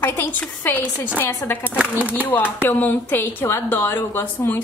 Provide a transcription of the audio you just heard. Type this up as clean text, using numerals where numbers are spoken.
Aí tem Too Faced, tem essa da Catharine Hill, ó, que eu montei, que eu adoro, eu gosto muito.